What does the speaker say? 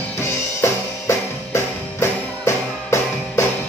(no speech)